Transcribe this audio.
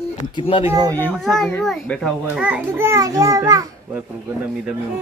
कितना दिखाऊं, यही सब है, बैठा हुआ है होटल में, बिरजू होटल।